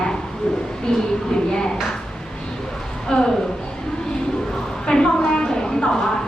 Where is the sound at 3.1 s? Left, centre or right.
Left.